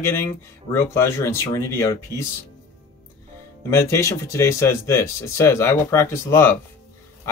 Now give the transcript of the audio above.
Getting real pleasure and serenity out of peace? The meditation for today says this. It says, I will practice love.